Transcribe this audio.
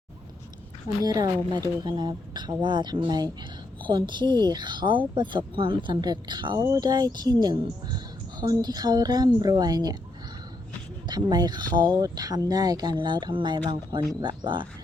วันนี้เรามาดูกันนะคะว่าทำไมคนที่เขาประสบความสำเร็จเขาได้ที่หนึ่ง คนที่เขาร่ำรวยเนี่ย ทำไมเขาทำได้กันแล้วทำไมบางคนแบบว่า